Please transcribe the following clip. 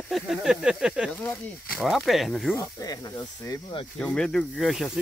Olha a perna, viu? A perna. Eu sei, moleque. Tenho medo do gancho assim.